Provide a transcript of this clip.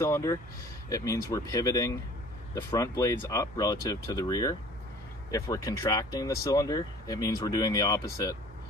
Cylinder, it means we're pivoting the front blades up relative to the rear. If we're contracting the cylinder, it means we're doing the opposite.